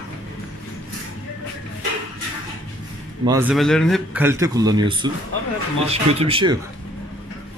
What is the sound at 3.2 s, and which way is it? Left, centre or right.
Speech, centre.